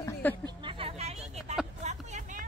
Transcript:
Mahal kali, kayak bantu aku ya, Mel.